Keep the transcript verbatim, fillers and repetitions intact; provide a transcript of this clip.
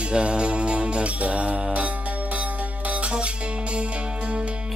Da da da.